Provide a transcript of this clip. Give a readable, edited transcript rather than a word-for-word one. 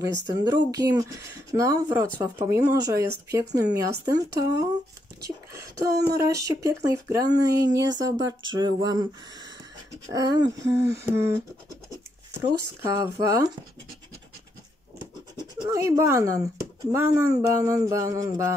22. No, Wrocław, pomimo że jest pięknym miastem, to na razie pięknej wgranej nie zobaczyłam. Truskawa. No i banan. Banan, banan, banan, banan.